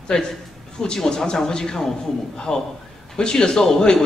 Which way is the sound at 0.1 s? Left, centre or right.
Left.